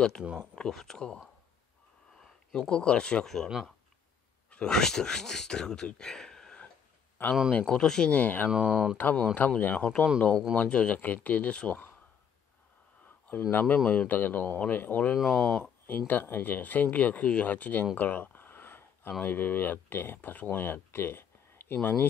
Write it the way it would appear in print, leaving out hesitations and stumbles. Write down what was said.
月の、今日2日か。4日から市役所だな。一人一人一人一人。あのね、今年ね、多分じゃない、ほとんど億万長者決定ですわ。俺何べんも言うたけど、俺のインター、じゃ1998年から、いろいろやって、パソコンやって、今